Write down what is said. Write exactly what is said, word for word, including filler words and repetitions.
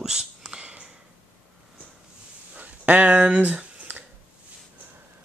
And.